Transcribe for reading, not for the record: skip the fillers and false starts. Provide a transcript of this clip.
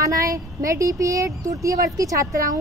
आना है। मैं DPA तृतीय वर्ष की छात्रा हूँ।